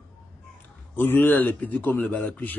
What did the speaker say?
Aujourd'hui, les petits comme les Balikwisha.